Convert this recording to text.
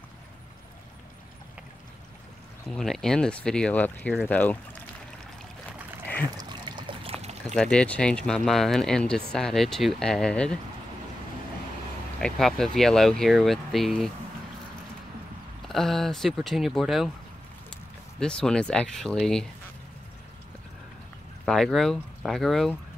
I'm going to end this video up here though, because I did change my mind and decided to add a pop of yellow here with the Supertunia Bordeaux. This one is actually Figaro.